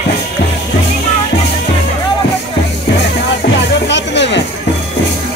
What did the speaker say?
नाचने में।